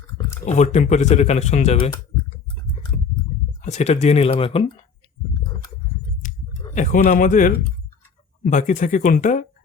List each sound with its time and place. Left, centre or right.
0.4 s speech: left
3.6 s speech: left
6.7 s speech: left